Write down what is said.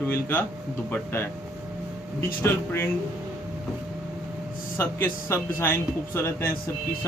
Twill का दुपट्टा है। Digital print, सबके सब डिज़ाइन खूबसूरत हैं, सबकी।